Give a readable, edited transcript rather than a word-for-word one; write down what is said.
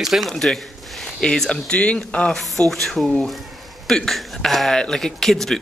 Explain what I'm doing is I'm doing a photo book, like a kid's book.